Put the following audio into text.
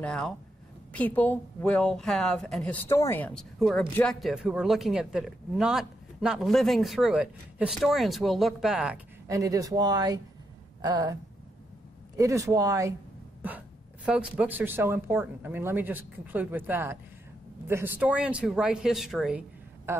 Now, people will have, and historians who are objective, who are looking at that, not living through it, historians will look back, and it is why, folks, books are so important. I mean, let me just conclude with that. The historians who write history